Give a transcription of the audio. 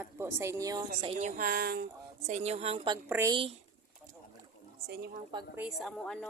Po sa inyo, sa inyuhang pag-pray. Sa inyuhang pag-pray sa amo ano.